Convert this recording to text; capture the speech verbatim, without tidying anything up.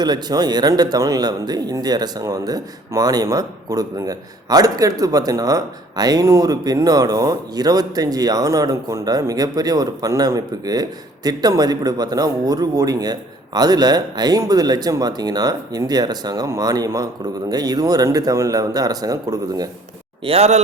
லட்சம் இரண்டு தவணையில் வந்து இந்திய அரசாங்கம் வந்து மானியமாக கொடுக்குதுங்க. அடுத்துக்கடுத்து பார்த்தீங்கன்னா ஐநூறு பெண்ணாடும் இருபத்தஞ்சி ஆணாடும் கொண்ட மிகப்பெரிய ஒரு பண்ணை அமைப்புக்கு திட்ட மதிப்பீடு பார்த்தோன்னா ஒரு கோடிங்க. அதில் ஐம்பது லட்சம் பார்த்தீங்கன்னா இந்திய அரசாங்கம் மானியமாக கொடுக்குதுங்க. இதுவும் ரெண்டு தவணையில் வந்து அரசாங்கம் கொடுக்குதுங்க. யாரெல்லாம்.